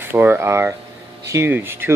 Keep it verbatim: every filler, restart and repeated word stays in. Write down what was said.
For our huge two.